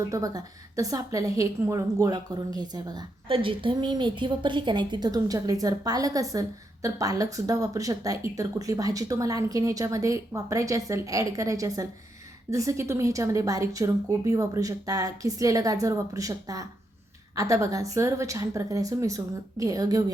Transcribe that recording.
होतो बघा, तसं आपल्याला हे एक मळून गोळा करून घ्यायचा आहे बघा. आता जिथं मी मेथी वापरली का नाही तिथं तुमच्याकडे जर पालक असेल तर पालकसुद्धा वापरू शकता. इतर कुठली भाजी तुम्हाला आणखीन ह्याच्यामध्ये वापरायची असेल, ॲड करायची असेल, जसं की तुम्ही ह्याच्यामध्ये बारीक चिरून कोबी वापरू शकता, खिसलेलं गाजर वापरू शकता. आता बघा सर्व छान प्रकारे असं मिसळून घेऊया.